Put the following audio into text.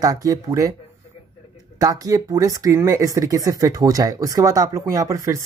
ताकि ये पूरे स्क्रीन में इस तरीके से फिट हो जाए। उसके बाद आप लोग को यहाँ पर फिर से